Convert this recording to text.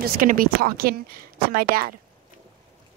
Just gonna be talking to my dad.